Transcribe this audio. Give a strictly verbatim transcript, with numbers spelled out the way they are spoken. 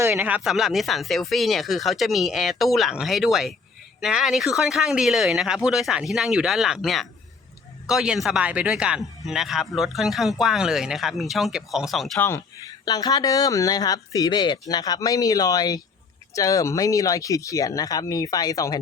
เลยนะครับสำหรับนิสสันเซลฟี่เนี่ยคือเขาจะมีแอร์ตู้หลังให้ด้วยนะฮะอันนี้คือค่อนข้างดีเลยนะคะผู้โดยสารที่นั่งอยู่ด้านหลังเนี่ย ก็เย็นสบายไปด้วยกันนะครับรถค่อนข้างกว้างเลยนะครับ มีช่องเก็บของ สอง ช่อง หลังคาเดิมนะครับ สีเบจนะครับ ไม่มีรอย เจิม ไม่มีรอยขีดเขียนนะครับ มีไฟสองแผ่น